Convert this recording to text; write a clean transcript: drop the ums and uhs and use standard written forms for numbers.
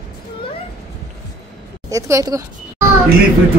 ಎತ್ಕೋ ಎತ್ಕೋ. ಇಲ್ಲಿ.